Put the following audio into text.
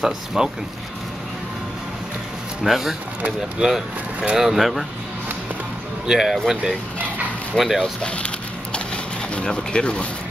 Stop smoking. Never? And that blunt. I don't know. Never? Yeah, one day. One day I'll stop. You have a kid or what?